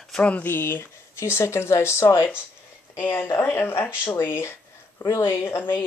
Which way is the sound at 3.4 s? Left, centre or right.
Left.